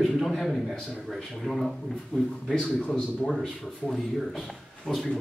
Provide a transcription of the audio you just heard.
We don't have any mass immigration. We don't know. We've basically closed the borders for 40 years. Most people